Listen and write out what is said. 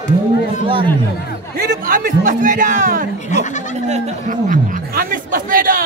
Hidup Anies Baswedan. Anies Baswedan.